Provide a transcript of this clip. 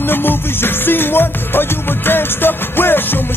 The movies, you've seen one. Are you a gangster? Where's your